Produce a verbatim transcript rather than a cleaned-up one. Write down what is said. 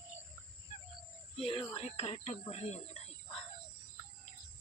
ಏಳುವರೆ ಕರೆಕ್ಟಾಗಿ ಬರ್ರಿ ಅಂತ. ಯಪ್ಪ.